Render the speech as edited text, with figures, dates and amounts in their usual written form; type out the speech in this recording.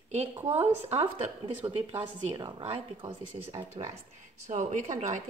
Equals, after this would be plus 0, right? Because this is at rest. So we can write